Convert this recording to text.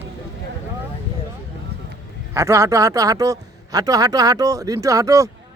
হাঁটো হাঁটো হাঁটো হাঁটো হাঁটো হাঁটো হাঁটো রিন্টু হাঁটো।